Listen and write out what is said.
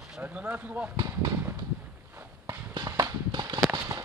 T'en as un tout droit.